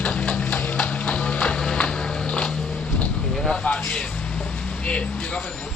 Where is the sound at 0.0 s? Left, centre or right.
Left.